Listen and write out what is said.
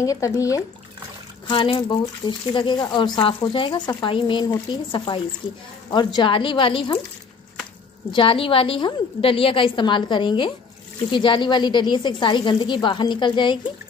तभी ये खाने में बहुत टेस्टी लगेगा और साफ़ हो जाएगा। सफाई मेन होती है, सफाई इसकी। और जाली वाली हम डलिया का इस्तेमाल करेंगे, क्योंकि जाली वाली डलिया से सारी गंदगी बाहर निकल जाएगी।